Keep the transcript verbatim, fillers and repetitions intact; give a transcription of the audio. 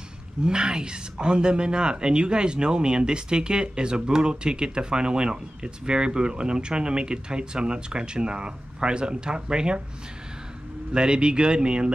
Nice, on them and up. And you guys know, man, this ticket is a brutal ticket to find a win on. It's very brutal. And I'm trying to make it tight so I'm not scratching the prize up on top right here. Let it be good, man.